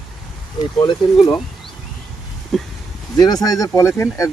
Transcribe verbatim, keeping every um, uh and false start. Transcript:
এই পলিথিনগুলো জিরো সাইজের পলিথিন।